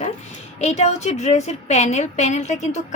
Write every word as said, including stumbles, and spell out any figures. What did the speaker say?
এইটা হচ্ছে ড্রেসের প্যানেল। প্যানেলটা কিন্তু।